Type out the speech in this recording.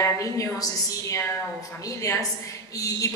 Niños de Siria o familias y